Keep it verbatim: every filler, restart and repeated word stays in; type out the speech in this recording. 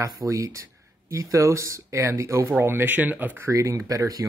Athlete ethos and the overall mission of creating better humans.